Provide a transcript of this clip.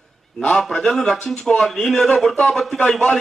నా ప్రజలను రక్షించుకోవాలి, నేనేదో వృతాభక్తిగా ఇవ్వాలి.